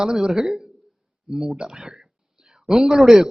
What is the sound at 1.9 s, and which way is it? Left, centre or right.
Whispering, centre.